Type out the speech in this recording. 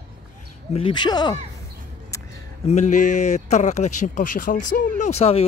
ملي مشى، ملي طرق داكشي مبقاوش يخلصوا ولا وصافي.